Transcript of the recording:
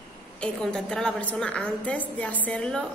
Contactar a la persona antes de hacerlo.